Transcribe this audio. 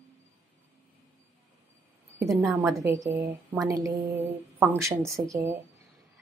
ಇದನ್ನು ಮದುವೆಗೆ, ಮನೇಲಿ ಫಂಕ್ಷನ್ಸಿಗೆ.